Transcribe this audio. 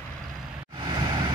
(no speech)